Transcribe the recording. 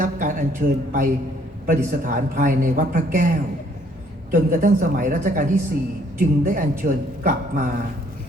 รับการอัญเชิญไปประดิษฐานภายในวัดพระแก้ว จนกระทั่งสมัยรัชกาลที่ 4 จึงได้อัญเชิญกลับมา